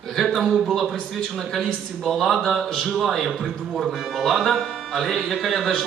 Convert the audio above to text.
Гэтаму была прысвечана калісьці балада, жывая прыдворная балада, але якая дайшла.